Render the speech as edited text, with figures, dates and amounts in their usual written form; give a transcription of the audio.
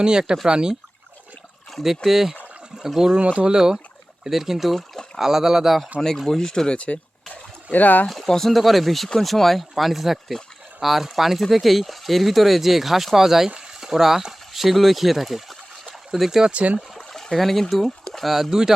একটা প্রাণী, দেখতে গরুর মতো হলেও এদের কিন্তু আলাদা আলাদা অনেক বৈশিষ্ট্য রয়েছে। এরা পছন্দ করে বেশিক্ষণ সময় পানিতে থাকতে, আর পানিতে থেকেই এর ভিতরে যে ঘাস পাওয়া যায় ওরা সেগুলোই খেয়ে থাকে। তো দেখতে পাচ্ছেন এখানে কিন্তু দুইটা।